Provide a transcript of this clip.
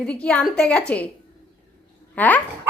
দিদি কি আনতে গেছে? হ্যাঁ।